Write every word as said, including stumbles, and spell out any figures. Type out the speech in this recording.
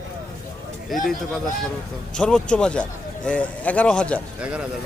এইটাই তো বাজার সর্বোচ্চ। সর্বোচ্চ বাজার এগারো হাজার। এগারো হাজার।